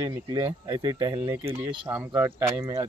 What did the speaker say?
निकले हैं ऐसे टहलने के लिए। शाम का टाइम है।